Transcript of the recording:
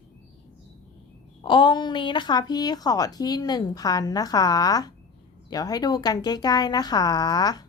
องค์นี้นะคะพี่ขอที่ 1,000 นะคะ เดี๋ยวให้ดูกันใกล้ๆนะคะ